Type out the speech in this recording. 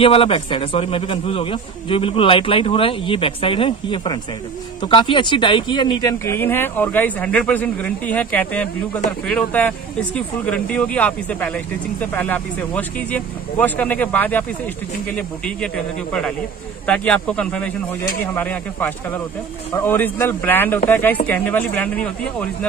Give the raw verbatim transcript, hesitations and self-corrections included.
ये वाला back side है, सॉरी मैं भी कंफ्यूज हो गया, जो बिल्कुल लाइट लाइट हो रहा है ये बैक साइड है, ये फ्रंट साइड है। तो काफी अच्छी डाई की है, neat and clean है और guys hundred percent guarantee है। कहते हैं blue colour fade होता है, इसकी फुल गारंटी होगी। आप इसे पहले स्टिचिंग से पहले आप इसे वॉश कीजिए, वॉश करने के बाद आप इसे स्टिचिंग के लिए बुटीक या टेलर के ऊपर डालिए ताकि आपको कंफर्मेशन हो जाए कि हमारे यहाँ के फास्ट कलर होते हैं और ओरिजिनल ब्रांड होता है गाइस, कहने वाली ब्रांड नहीं होती है, ओरिजिनल।